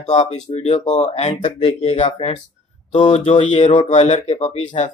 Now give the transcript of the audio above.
तो आप इस वीडियो को एंड तक देखिएगा फ्रेंड्स। तो जो ये रोटवाइलर के पपीज हैं।